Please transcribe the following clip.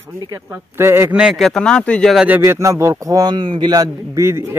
तो एकने कितना तुई जगह जब इतना बरखन गिला।